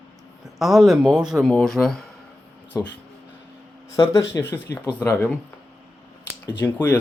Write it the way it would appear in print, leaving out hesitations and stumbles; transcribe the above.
Ale może, może. Cóż, serdecznie wszystkich pozdrawiam. Dziękuję.